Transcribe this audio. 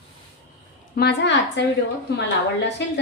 माझा आजचा व्हिडिओ तुम्हाला आवडला असेल तर.